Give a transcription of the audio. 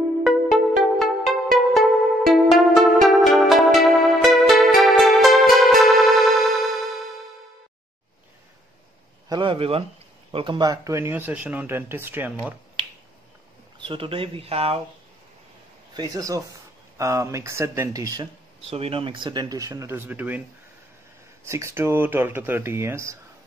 Hello everyone, welcome back to a new session on dentistry and more. So today we have phases of mixed dentition. So we know mixed dentition, it is between 6 to 12 to 30 years.